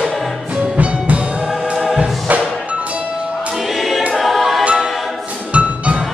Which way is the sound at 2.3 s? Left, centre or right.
Right.